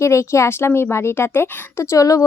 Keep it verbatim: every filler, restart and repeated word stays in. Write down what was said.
রেখে আসলাম এই বাড়িটাতে। তো চলো।